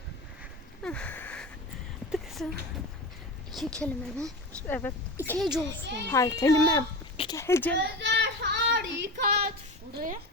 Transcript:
Tıkısın. İki kelime mi? Evet. İki hece olsun. Hayır, kelime. İki hece. Özel harekat. Buraya.